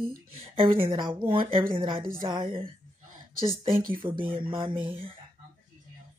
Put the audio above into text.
Everything that I want, everything that I desire. Just thank you for being my man.